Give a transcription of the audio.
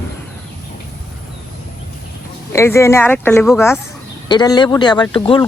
এই যে এনে আরেকটা লেবু গাছ, এটা লেবুটি আবার একটু গোল।